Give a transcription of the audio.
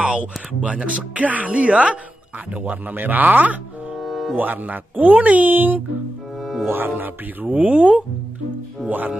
Banyak sekali ya. Ada warna merah, warna kuning, warna biru, warna